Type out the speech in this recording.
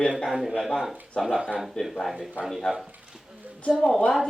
รียมการอย่างไรบ้างสำหรับการเปลี่ยนแปลงในครั้งนี้ครับ จะบอกว่า